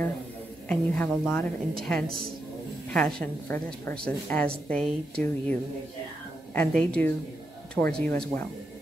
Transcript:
And you have a lot of intense passion for this person as they do you. And they do towards you as well.